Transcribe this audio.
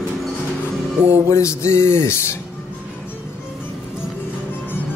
Whoa, what is this?